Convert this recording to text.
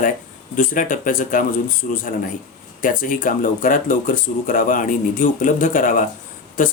आहे. दुसऱ्या टप्प्याचं काम अजून सुरू झालं नाही. त्याचंही काम लवकरात लवकर सुरू करावा आणि निधी उपलब्ध करावा. तसं.